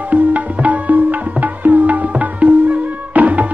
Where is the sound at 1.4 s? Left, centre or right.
Right.